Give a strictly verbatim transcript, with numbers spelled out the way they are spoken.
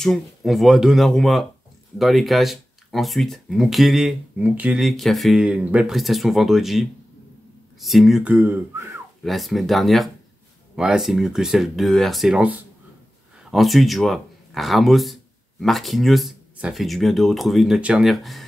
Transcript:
On voit Donnarumma dans les cages. Ensuite, Mukiele, Mukiele qui a fait une belle prestation vendredi. C'est mieux que la semaine dernière. Voilà, c'est mieux que celle de R C Lens. Ensuite, je vois Ramos, Marquinhos. Ça fait du bien de retrouver notre charnière.